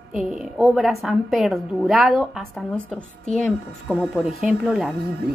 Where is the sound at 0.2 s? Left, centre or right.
Centre.